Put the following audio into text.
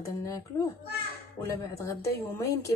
ناكلوه ولا بعد غدا يومين.